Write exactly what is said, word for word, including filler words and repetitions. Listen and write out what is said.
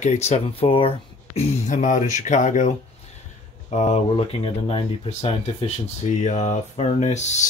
eight seven four. I'm out in Chicago. Uh, we're looking at a ninety percent efficiency uh, furnace.